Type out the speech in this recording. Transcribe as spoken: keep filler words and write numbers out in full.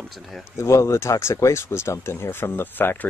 In here? Well, the toxic waste was dumped in here from the factory.